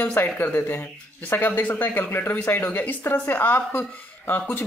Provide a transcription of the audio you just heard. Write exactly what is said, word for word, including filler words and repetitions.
हम साइड कर देते हैं। जैसा कि आप देख सकते हैं कैलकुलेटर भी साइड हो गया। इस तरह से आप आ, कुछ।